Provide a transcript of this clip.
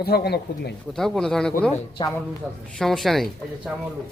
কোথাও কোনো খুঁত নেই। কোথাও কোনো ধরনের কোনো চামড় লুজ আছে। সমস্যা নেই। এই যে চামড় লুজ।